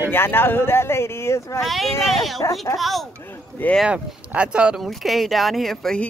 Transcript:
Y'all know who that lady is right there. Hey there, we cold. Yeah, I told them we came down here for